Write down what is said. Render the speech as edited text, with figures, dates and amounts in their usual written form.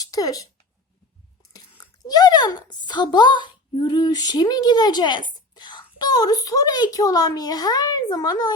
Yarın sabah yürüyüşe mi gideceğiz? Doğru, soru eki olan mi her zaman.